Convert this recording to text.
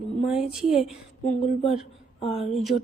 মায়ে ঝিয়ে মঙ্গলবার আর।